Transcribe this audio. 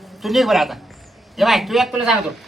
तू निघ बरं आता. हे बाय, तू एक तुला सांगतो.